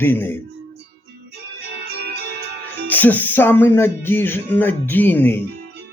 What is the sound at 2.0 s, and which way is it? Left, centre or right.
Music, right.